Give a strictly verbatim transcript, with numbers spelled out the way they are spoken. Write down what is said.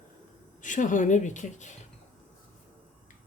Şahane bir kek.